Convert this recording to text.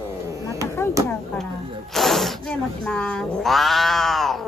また吐いちゃうから。上持ちます。